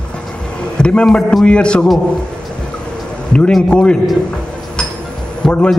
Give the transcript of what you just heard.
Remember 2 years ago, during COVID, what was